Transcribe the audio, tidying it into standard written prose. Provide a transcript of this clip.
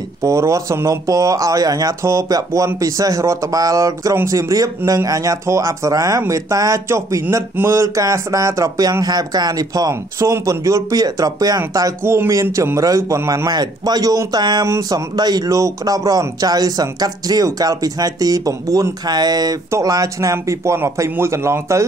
ពលរដ្ឋសំណូមពរឲ្យអាជ្ញាធរពាក់ព័ន្ធពិសេសរដ្ឋបាលក្រុងសៀមរាបនិងអាជ្ញាធរអប្សរាមេត្តាចុះពិនិត្យមើលការស្ដារត្រពាំងហែផ្កានេះផង។ សូមពន្យល់ពាក្យត្រពាំងតើគួរមានជម្រៅប៉ុន្មានម៉ែត្រ? បើយោងតាមសម្ដីលោកក្តោបរនចៅសង្កាត់ជ្រាវកាលពីថ្ងៃទី9ខែតុលាឆ្នាំ2021កន្លងទៅ។